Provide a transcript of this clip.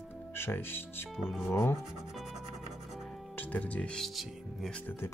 6 pudło. 40 niestety.